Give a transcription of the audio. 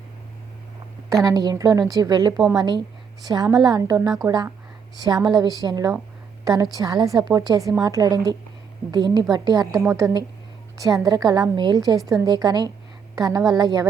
తనని ఇంట్లో నుంచి వెళ్ళిపోమని శ్యామల అంటున్నా కూడా శ్యామల విషయంలో తను చాలా సపోర్ట్ చేసి మాట్లాడింది. దీన్ని బట్టి అర్థమవుతుంది చంద్రకళ మేలు చేస్తుందే కానీ తన వల్ల.